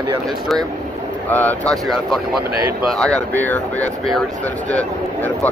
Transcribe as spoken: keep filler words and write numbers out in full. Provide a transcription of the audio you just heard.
On his stream. Uh, Tracksuit got a fucking lemonade, but I got a beer. We got a beer. We just finished it. And a fucking.